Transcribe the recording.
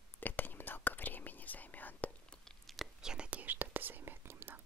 Это немного времени займет. Я надеюсь, что это займет немного.